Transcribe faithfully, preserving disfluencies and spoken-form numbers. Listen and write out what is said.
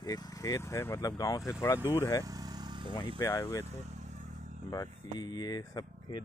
एक खेत है, मतलब गांव से थोड़ा दूर है, तो वहीं पे आए हुए थे। बाकी ये सब खेत।